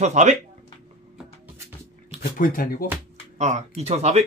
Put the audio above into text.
2400? 100포인트 아니고? 아, 2400.